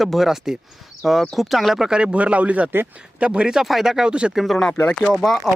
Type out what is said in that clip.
भर असते, खूप चांगल्या प्रकारे भर लावली जाते. त्या भरीचा फायदा काय होतो शेतकरी मित्रांनो आपल्याला की बाबा?